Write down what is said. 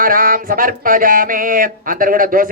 సమర్పయామి. అందరు కూడా దోశ.